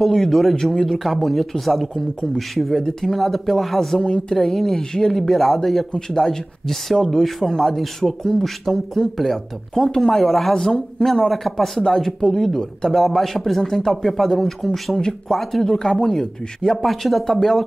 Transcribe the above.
Poluidora de um hidrocarboneto usado como combustível é determinada pela razão entre a energia liberada e a quantidade de CO2 formada em sua combustão completa. Quanto maior a razão, menor a capacidade poluidora. A tabela abaixo apresenta a entalpia padrão de combustão de 4 hidrocarbonetos. E a partir da tabela,